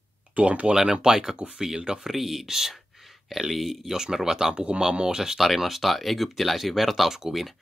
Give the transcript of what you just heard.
Tuon puoleinen paikka kuin Field of Reeds. Eli jos me ruvetaan puhumaan Mooses-tarinasta egyptiläisiin vertauskuvin,